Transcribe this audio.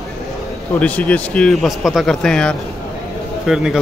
तो ऋषिकेश की बस पता करते हैं यार, फिर निकल।